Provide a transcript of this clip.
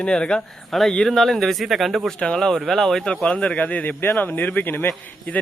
இருக்கா. ஆனா இருந்தாலும் இந்த விஷயத்தை கண்டுபிடிச்சிட்டாங்களா, ஒரு வேளை வயித்துல குழந்தை இருக்காது, இது எப்படியா நம்ம நிரூபிக்கணுமே, இதை.